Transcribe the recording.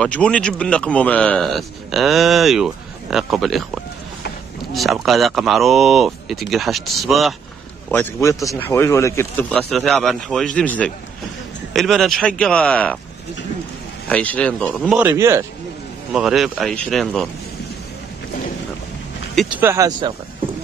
Ɛǧbuni ǧebben aqmumat. Aywa. Aqqawem الإخوان. Ssi Ɛebdelqader aqa meɛruf, itegg lḥajet ṣṣbeḥ, wa itegg bu aṭas n leḥwayej, walakin tebɣa ɣas tlata rebɛa n leḥwayej d imezdag. Lbanan cḥal igga? 20 duru. Lmeɣrib, yak? Lmeɣrib, 20 duru. I tteffaḥ a Ssi Ɛebdelqader?